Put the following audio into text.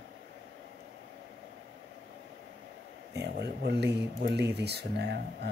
Yeah, we'll leave these for now.